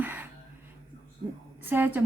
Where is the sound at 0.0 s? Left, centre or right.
Centre.